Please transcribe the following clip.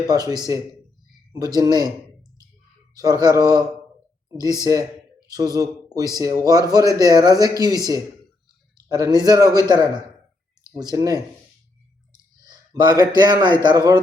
Pass হইছে, বুঝছেন নে? সরকারও দিছে সুযোগ হইছে, হওয়ার পরে দেয়ারা যে কি হইছে এরা নিজেরাও কইতারা না, বুঝছেন নে? বাপের টেহা নাই, তারপর।